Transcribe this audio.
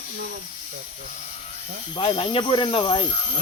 ভাই ভাঙে পড়েন না ভাই।